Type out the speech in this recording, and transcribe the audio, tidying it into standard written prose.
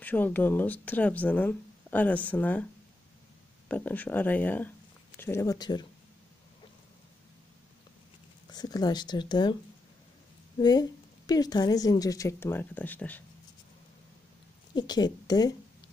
Olduğumuz trabzanın arasına, bakın şu araya şöyle batıyorum. Sıkılaştırdım ve bir tane zincir çektim arkadaşlar. 2 etti.